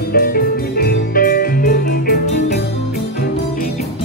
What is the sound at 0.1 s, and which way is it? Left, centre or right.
Music, left.